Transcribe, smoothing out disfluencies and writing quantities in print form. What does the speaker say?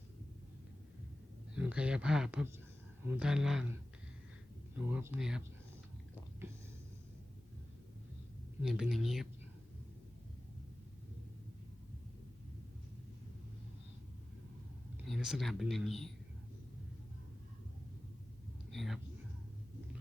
ดูกายภาพครับดูด้านล่าง ดูครับนี่ครับ นี่เป็นอย่างนี้ครับ มีลักษณะเป็นอย่างนี้ นี่ครับ